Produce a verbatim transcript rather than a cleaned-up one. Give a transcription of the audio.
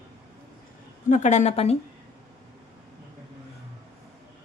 पुन्हा कडांना पाणी.